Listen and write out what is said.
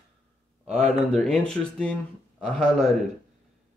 All right, under interesting, I highlighted.